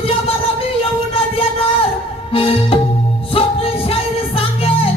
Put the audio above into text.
मला मी येऊन देणार. स्वप्नील शाहीर सांगेल.